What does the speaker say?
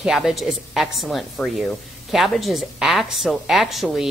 Cabbage is excellent for you. Cabbage is actually